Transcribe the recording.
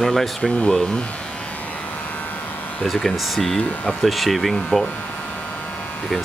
Generalized ringworm, as you can see, after shaving board, you can